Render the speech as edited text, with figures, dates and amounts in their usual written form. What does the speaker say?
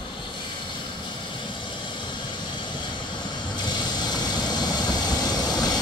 (no speech)